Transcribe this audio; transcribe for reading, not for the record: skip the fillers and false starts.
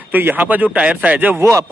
तो यहाँ पर जो टायर साइज है वो आपको